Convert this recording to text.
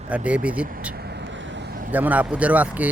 Day visit. যেমন আপুদেরও আজকে।